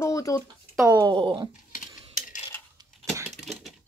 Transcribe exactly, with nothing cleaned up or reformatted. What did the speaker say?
떨어졌다.